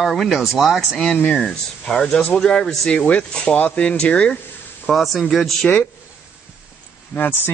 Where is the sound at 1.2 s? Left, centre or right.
Left.